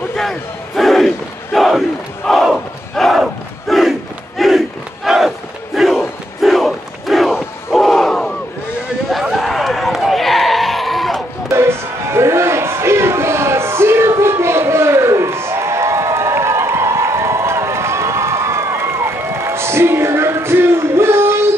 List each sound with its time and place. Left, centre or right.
0.1 s battle cry: centre
2.2 s crowd: centre
5.8 s battle cry: centre
9.1 s a sound: centre
11.5 s crowd: right